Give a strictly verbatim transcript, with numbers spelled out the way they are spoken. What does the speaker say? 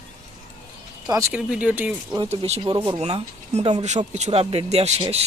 তো আজকের ভিডিওটি হয়তো বেশি বড় করব না, মোটামুটি সব কিছুর আপডেট দেওয়া শেষ।